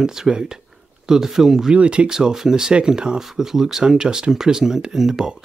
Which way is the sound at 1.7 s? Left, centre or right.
Right.